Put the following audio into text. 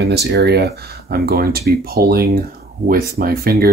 In this area, I'm going to be pulling with my finger.